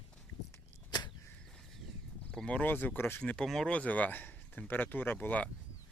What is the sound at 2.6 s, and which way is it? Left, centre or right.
Speech, left.